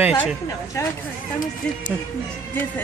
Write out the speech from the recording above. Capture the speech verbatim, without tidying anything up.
Claro que não, já estamos de, de,